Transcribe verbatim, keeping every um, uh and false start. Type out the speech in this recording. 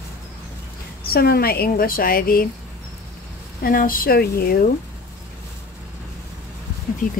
Some of my English ivy, and I'll show you if you can.